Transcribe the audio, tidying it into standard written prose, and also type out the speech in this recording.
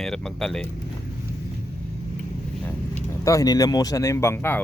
Mahirap magtali. Yan. Ito, hinilamusan na yung bangka.